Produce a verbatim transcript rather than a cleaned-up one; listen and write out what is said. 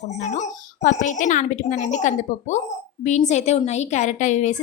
అనుకుంటున్నాను. పప్పు అయితే నానబెట్టుకున్నానండి, కందిపప్పు. బీన్స్ అయితే ఉన్నాయి, క్యారెట్ అవి వేసి.